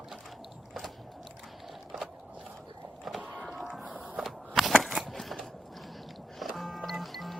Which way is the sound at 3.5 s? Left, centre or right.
Centre.